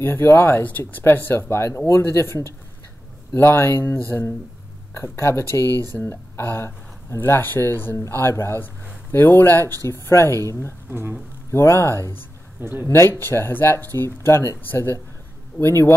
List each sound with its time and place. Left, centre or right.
0.0 s speech: left
0.7 s speech: left
10.9 s speech: right
11.5 s speech: left
12.5 s speech: right
12.8 s speech: left